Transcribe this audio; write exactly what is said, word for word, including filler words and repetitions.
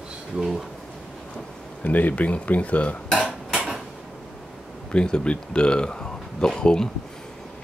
Slow, and then he bring brings the brings the the dog home.